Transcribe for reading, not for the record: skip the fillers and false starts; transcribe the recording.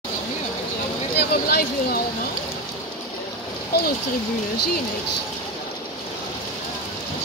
Ja, waar blijven jullie allemaal? Onder de tribune, zie je niks.